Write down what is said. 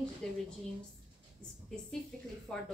The regimes specifically for